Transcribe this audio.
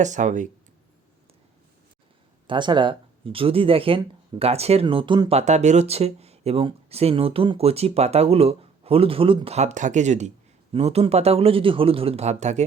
স্বাভাবিক। তাছাড়া যদি দেখেন গাছের নতুন পাতা বেরোচ্ছে এবং সেই নতুন কচি পাতাগুলো হলুদ হলুদ ভাব থাকে, যদি নতুন পাতাগুলো যদি হলুদ হলুদ ভাব থাকে।